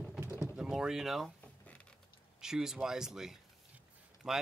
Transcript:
The more you know, choose wisely. My